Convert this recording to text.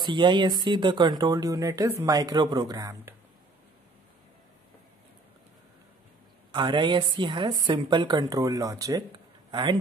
CISC, the control unit is microprogrammed. RISC has simple control logic and